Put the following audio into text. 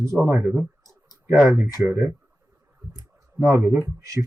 Onayladım. Geldim şöyle. Ne yapıyorduk? Shift.